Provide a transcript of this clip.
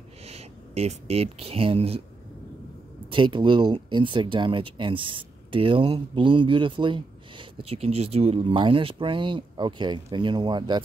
If it can take a little insect damage and still bloom beautifully, that you can just do minor spraying, okay, then you know what?